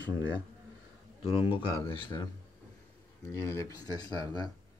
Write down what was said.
Diye. Durum bu kardeşlerim. Yeni lepisteslerde.